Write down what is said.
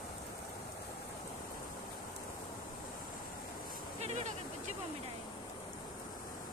ఇక్కడ కూడా ఒక బుజ్జి బొమ్మ.